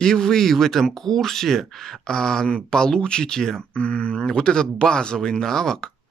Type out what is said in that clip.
И вы в этом курсе получите вот этот базовый навык.